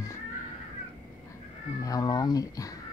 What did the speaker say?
แมวร้องอีก